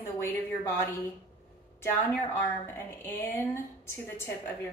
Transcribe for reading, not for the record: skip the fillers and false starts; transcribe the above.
The weight of your body down your arm and in to the tip of your